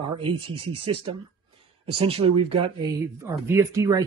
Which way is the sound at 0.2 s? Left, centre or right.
Centre.